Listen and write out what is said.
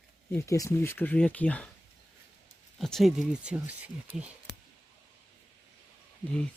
Як я сміюсь, кажу, як я. А цей, дивіться, ось який. Дивіться.